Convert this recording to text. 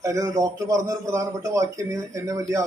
അതിൽ ഡോക്ടർ പറഞ്ഞൊരു പ്രധാനപ്പെട്ട വാക്യം എന്നെ വലിയ